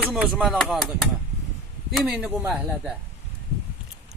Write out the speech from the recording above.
Özüm özümə nə qardığımı. İmini bu məhəllədə.